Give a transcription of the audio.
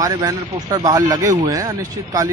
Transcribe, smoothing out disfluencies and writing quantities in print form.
हमारे banner poster बाहर लगे हुए हैं। अनिश्चितकालीन।